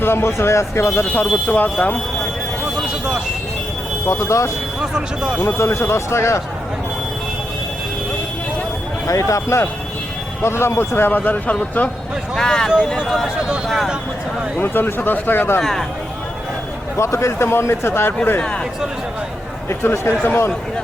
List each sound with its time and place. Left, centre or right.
0.0 s speech: left
1.5 s a man's voice: left
4.0 s speech: left
4.8 s speech: centre
5.4 s speech: left
9.0 s speech: left
11.2 s a man's voice: left
12.4 s speech: centre
14.6 s a man's voice: left
17.0 s speech: left
18.3 s speech: centre
19.8 s a man's voice: left